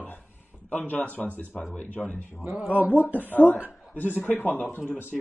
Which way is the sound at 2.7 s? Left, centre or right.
Right.